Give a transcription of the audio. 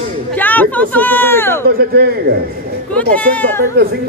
Tchau, povão! Promoções, ofertas.